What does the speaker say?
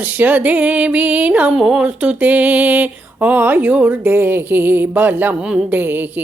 देवी नमोऽस्तु ते। आयुर्देहि बलं देहि।